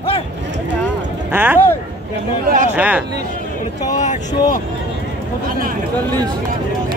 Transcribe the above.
হ্যাঁ হ্যাঁ 140।